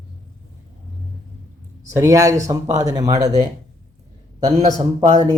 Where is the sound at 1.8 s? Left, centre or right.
Centre.